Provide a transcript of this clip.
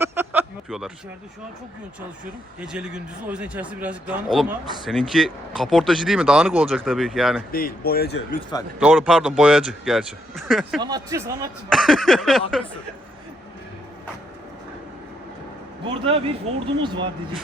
Yapıyorlar. İçeride şu an çok yoğun çalışıyorum. Geceli gündüzlü. O yüzden içerisi birazcık dağınık Oğlum ama. seninki kaportacı değil mi? Dağınık olacak tabii yani. Değil, boyacı lütfen. Doğru, pardon, boyacı gerçi. Sanatçı sanatçı. Haklısın. Burada bir Ford'umuz var diyecek.